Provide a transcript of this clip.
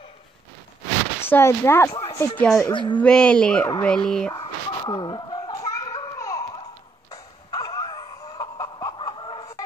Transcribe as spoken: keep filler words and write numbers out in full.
So that video is really, really cool.